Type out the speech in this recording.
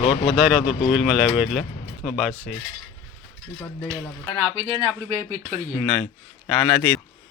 લોટ વધારે હતો ટુ વ્હીલમાં લાવ્યો એટલે બાદ છે. અને આપી દે ને, આપણી બે ફિટ કરીએ. નહીં, આનાથી.